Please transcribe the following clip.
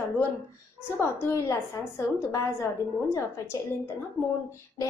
Luôn. Sữa bò tươi là sáng sớm từ 3 giờ đến 4 giờ phải chạy lên tận Hóc Môn.